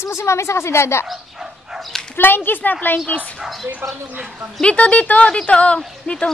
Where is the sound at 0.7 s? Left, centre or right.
Left.